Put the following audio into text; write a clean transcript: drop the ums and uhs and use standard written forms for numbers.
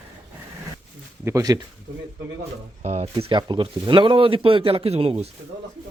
दीपक शेठ. तुम्ही कोणता? हा, तीच काय आपण करतो. नको नको दीपक, त्याला खिजवू नकोस.